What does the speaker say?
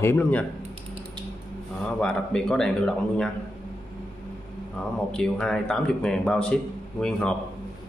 Hiếm lắm nha. Đó, và đặc biệt có đèn tự động luôn nha. Đó, 1.280.000 bao ship nguyên hộp.